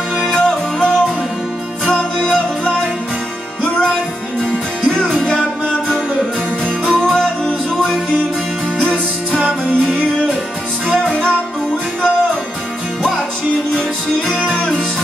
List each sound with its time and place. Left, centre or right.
0.3 s music: centre
3.8 s music: centre
6.6 s music: centre
8.8 s music: centre
11.1 s music: centre